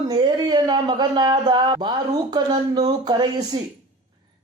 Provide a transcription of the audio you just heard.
ನೇರೀಯನ ಮಗನಾದ ಬಾರೂಕನನ್ನು ಕರೆಯಿಸಿ.